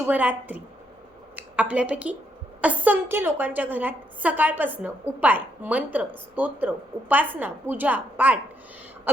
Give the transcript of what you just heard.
शिवरात्री आपल्यापैकी असंख्य लोकांच्या घरात सकाळपासनं उपाय, मंत्र, स्तोत्र, उपासना, पूजा पाठ.